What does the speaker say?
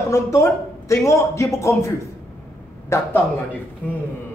Penonton tengok dia pun confused. Datanglah dia.